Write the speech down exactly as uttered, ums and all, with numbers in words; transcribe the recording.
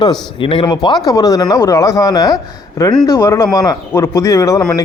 இன்றைக்கி நம்ம பார்க்க போகிறது என்னென்னா, ஒரு அழகான ரெண்டு வருடமான ஒரு புதிய வீடை தான் நம்ம.